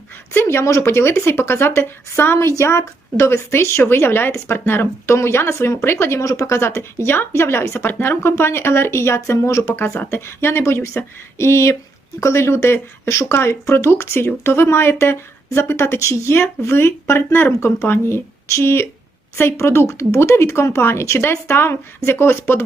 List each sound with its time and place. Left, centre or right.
0.3 s speech: left